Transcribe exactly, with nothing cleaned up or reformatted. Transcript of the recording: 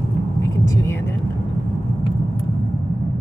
I can two-hand it.